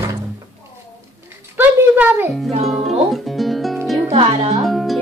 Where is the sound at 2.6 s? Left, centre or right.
Centre.